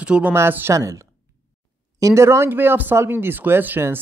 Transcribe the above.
To TurboMath channel. In the wrong way of solving these questions,